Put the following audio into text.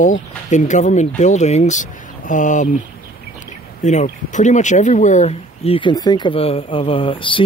In government buildings, you know, pretty much everywhere you can think of a